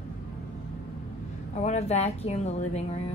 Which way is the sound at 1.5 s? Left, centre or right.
Centre.